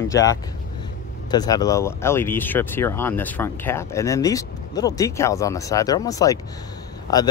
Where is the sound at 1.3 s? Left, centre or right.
Centre.